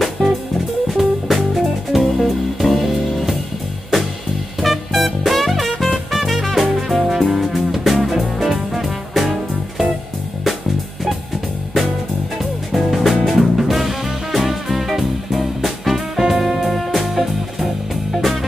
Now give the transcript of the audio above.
(no speech)